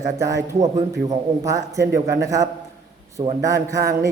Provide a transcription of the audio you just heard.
กระจายทั่วพื้นผิวขององค์พระเช่นเดียวกันนะครับ ส่วนด้านข้างนี่